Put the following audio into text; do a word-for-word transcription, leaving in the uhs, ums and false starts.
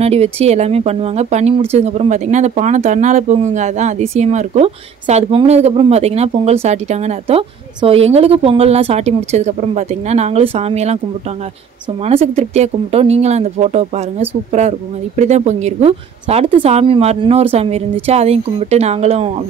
முன்னாடி வச்சு எல்லாமே பண்ணுவாங்க. பண்ணி முடிச்சதுக்கப்புறம் பார்த்திங்கன்னா அந்த பானை தன்னால் பொங்குங்க, அதுதான் அதிசயமாக இருக்கும். ஸோ அது பொங்கினதுக்கப்புறம் பார்த்திங்கன்னா பொங்கல் சாட்டிட்டாங்கன்னு அர்த்தம். ஸோ எங்களுக்கு பொங்கல்லாம் சாட்டி முடிச்சதுக்கப்புறம் பார்த்திங்கன்னா நாங்களும் சாமியெல்லாம் கும்பிட்டோங்க. ஸோ மனசுக்கு திருப்தியாக கும்பிட்டோம். நீங்களும் அந்த ஃபோட்டோவை பாருங்கள், சூப்பராக இருக்குங்க. இப்படி தான் பொங்கியிருக்கும். ஸோ அடுத்து சாமி மாறு இன்னொரு சாமி இருந்துச்சு, அதையும் கும்பிட்டு நாங்களும்.